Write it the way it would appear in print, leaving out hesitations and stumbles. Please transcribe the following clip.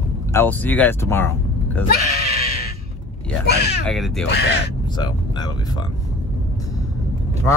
I will see you guys tomorrow, because, yeah, I got to deal with that. So that'll be fun. Tomorrow.